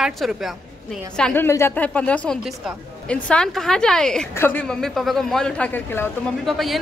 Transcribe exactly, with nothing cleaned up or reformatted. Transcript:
आठ सौ रुपया। नहीं, सैंडल मिल जाता है पंद्रह सौ उनतीस का। इंसान कहाँ जाए? कभी मम्मी पापा को मॉल उठा कर खिलाओ तो मम्मी पापा ये।